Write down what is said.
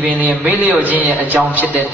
ပင်လျှင် မေ့လျော့ခြင်းရဲ့အကြောင်းဖြစ်တတ်။